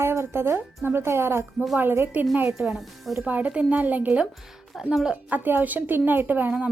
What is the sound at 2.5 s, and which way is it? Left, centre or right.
Speech, centre.